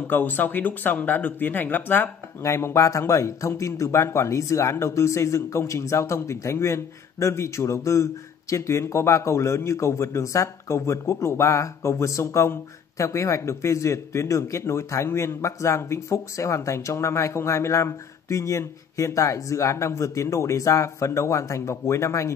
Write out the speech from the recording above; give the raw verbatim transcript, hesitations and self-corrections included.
Cầu sau khi đúc xong đã được tiến hành lắp ráp. Ngày ba tháng bảy, thông tin từ Ban Quản lý Dự án Đầu tư Xây dựng Công trình Giao thông tỉnh Thái Nguyên, đơn vị chủ đầu tư, trên tuyến có ba cầu lớn như cầu vượt đường sắt, cầu vượt quốc lộ ba, cầu vượt sông Công. Theo kế hoạch được phê duyệt, tuyến đường kết nối Thái Nguyên, Bắc Giang, Vĩnh Phúc sẽ hoàn thành trong năm hai không hai lăm. Tuy nhiên, hiện tại dự án đang vượt tiến độ đề ra, phấn đấu hoàn thành vào cuối năm hai nghìn.